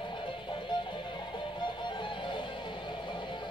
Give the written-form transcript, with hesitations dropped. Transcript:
(no speech)